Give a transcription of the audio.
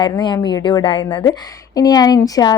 ഞാൻ വീഡിയോ ഇടായിരുന്നത്. ഇനി ഞാൻ ഇൻഷാ.